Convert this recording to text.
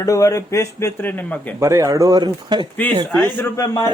2.5 piece ಬಿತ್ರಿ ನಿಮಗೆ. ಬರೀ 2.5 ರೂಪಾಯಿ. ಪೀಸ್, 5 ರೂಪಾಯಿ.